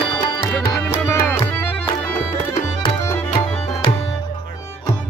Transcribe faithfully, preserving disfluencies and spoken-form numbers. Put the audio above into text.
(no speech)